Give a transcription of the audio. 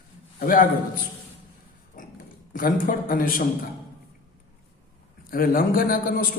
હવે આગળ વધશું, ઘનફળ અને ક્ષમતા. હવે લંબઘન આકારનો.